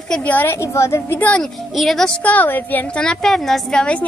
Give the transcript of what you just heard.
Biorę i wodę w bidonie. Idę do szkoły, wiem to na pewno. Zdrowe jest.